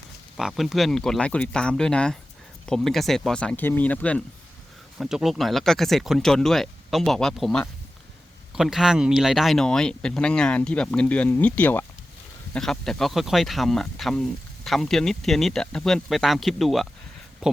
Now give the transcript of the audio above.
ฝากเพื่อนๆกดไลค์กดติดตามด้วยนะ ผมเป็นเกษตรปลอดสารเคมีนะเพื่อน มันจกลกหน่อยแล้วก็เกษตรคนจนด้วย ต้องบอกว่าผมอะ ค่อนข้างมีรายได้น้อย เป็นพนักงานที่แบบเงินเดือนนิดเดียวอะนะครับ แต่ก็ค่อยๆทำอะทำเทียนิดเทียนิดอะถ้าเพื่อนไปตามคลิปดูอะ ผม